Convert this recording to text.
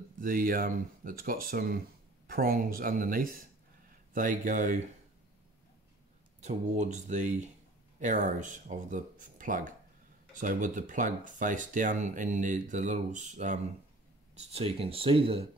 It's got some prongs underneath. They go towards the arrows of the plug. So with the plug face down in the little, so you can see the